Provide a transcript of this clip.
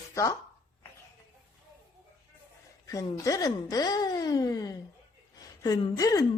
있어? 흔들흔들. 흔들흔들.